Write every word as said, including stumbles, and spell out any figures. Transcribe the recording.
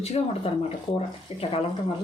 రుచిగా ఉంటుంది అన్నమాట కూర ఇట్లా కలపడం వల్ల.